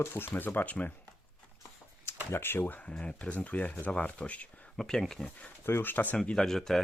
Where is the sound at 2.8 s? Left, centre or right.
Left.